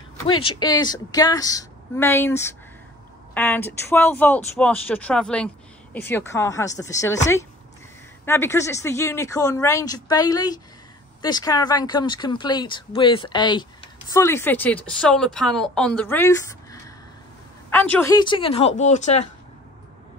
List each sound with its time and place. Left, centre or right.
0.3 s speech: centre
8.3 s speech: centre; by 19.2 s left